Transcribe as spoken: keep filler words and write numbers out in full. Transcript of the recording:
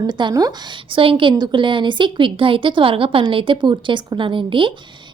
వండుతాను. సో ఇంకెందుకులే అనేసి క్విక్గా అయితే త్వరగా పనులు అయితే పూర్తి చేసుకున్నానండి.